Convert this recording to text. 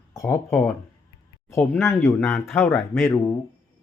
ขอพร ผมนั่งอยู่นานเท่าไหร่ไม่รู้